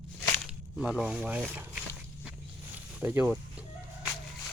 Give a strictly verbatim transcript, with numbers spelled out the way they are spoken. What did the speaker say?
มารองไว้ ประโยชน์